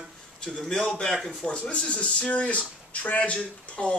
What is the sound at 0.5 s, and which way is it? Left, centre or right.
Speech, centre.